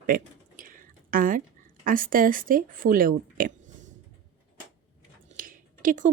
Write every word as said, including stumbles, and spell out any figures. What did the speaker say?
আর আস্তে আস্তে ফুলে উঠবে। এটি খুব।